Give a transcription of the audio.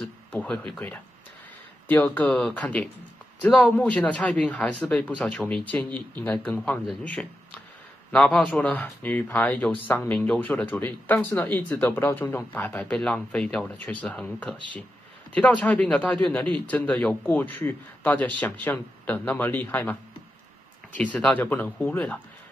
不会回归的。第二个看点，直到目前的蔡斌还是被不少球迷建议应该更换人选。哪怕说呢，女排有3名优秀的主力，但是呢，一直得不到重用，白白被浪费掉了，确实很可惜。提到蔡斌的带队能力，真的有过去大家想象的那么厉害吗？其实大家不能忽略了。